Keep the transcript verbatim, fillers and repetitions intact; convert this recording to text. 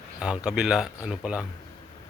Ang kabila, ano pa lang.